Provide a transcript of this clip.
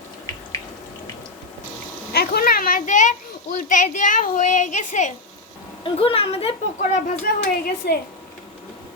এখন আমাদের উল্টায় দেওয়া হয়ে গেছে। এখন আমাদের পকোড়া ভাজা হয়ে গেছে।